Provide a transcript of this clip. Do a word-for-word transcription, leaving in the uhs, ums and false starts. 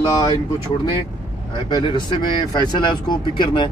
इनको छोड़ने। पहले रास्ते में फैसल है, उसको पिक करना है।